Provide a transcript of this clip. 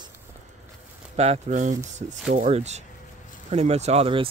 Bathrooms, storage, pretty much all there is.